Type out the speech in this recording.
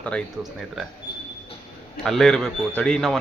ಥರ ಇತ್ತು ಸ್ನೇಹಿತರೆ. ಅಲ್ಲೇ ಇರಬೇಕು ತಡಿ, ನಾವು.